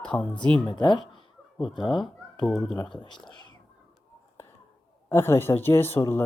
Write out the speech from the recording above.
Tanzim eder. Bu da doğrudur arkadaşlar. Arkadaşlar C soruları.